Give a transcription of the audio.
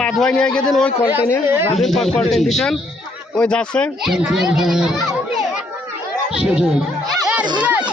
ধোয়াই নিয়ে গেছেন ওই কলটে নিয়ে যাদের কলটেন দিচ্ছেন ওই যাচ্ছে। চ্যাম্পিয়ন হওয়ার সুযোগ।